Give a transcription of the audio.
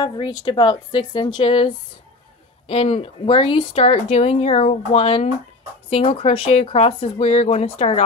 I've reached about 6 inches, and where you start doing your one single crochet across is where you're going to start.